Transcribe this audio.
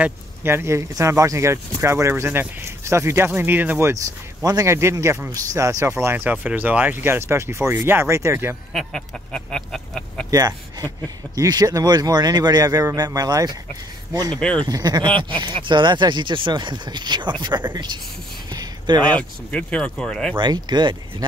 Yeah, it's an unboxing. You got to grab whatever's in there. Stuff you definitely need in the woods. One thing I didn't get from Self-Reliance Outfitters, though, I actually got especially for you. Yeah, right there, Jim. Yeah. You shit in the woods more than anybody I've ever met in my life. More than the bears. So that's actually just some of the covers. But some good paracord, eh? Right? Good. Isn't